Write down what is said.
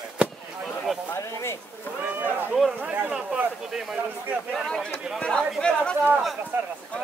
Dora, n-ai tu la pasă, tu de mai lung.